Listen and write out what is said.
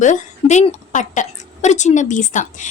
தென் பட்டை ஒரு சின்ன பீஸ் தான்.